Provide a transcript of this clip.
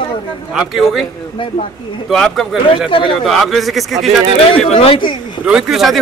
आपकी हो गई? नहीं, बाकी है। तो आप कब कर रहे हो शादी? पहले बताओ, आप में से किस किस की शादी नहीं हुई? रोहित की शादी।